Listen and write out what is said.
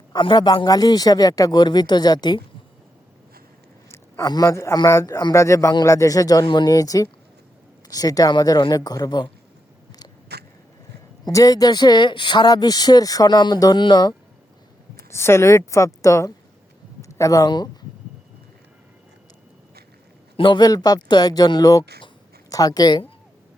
আমরা বাঙালি হিসাবে একটা গর্বিত জাতি। আমরা আমরা যে বাংলাদেশে জন্ম নিয়েছি সেটা আমাদের অনেক গর্ব। যেই দেশে সারা বিশ্বের স্বনামধন্য স্যালুটপ্রাপ্ত এবং নোবেলপ্রাপ্ত একজন লোক থাকে।